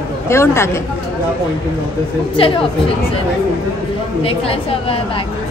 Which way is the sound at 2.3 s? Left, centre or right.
Centre.